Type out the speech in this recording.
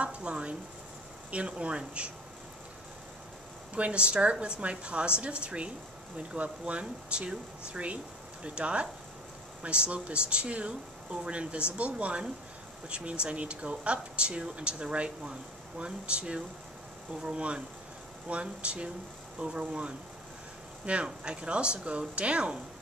Line in orange. I'm going to start with my positive 3. I'm going to go up 1, 2, 3, put a dot. My slope is 2 over an invisible 1, which means I need to go up 2 and to the right 1. 1, 2 over 1. 1, 2 over 1. Now, I could also go down.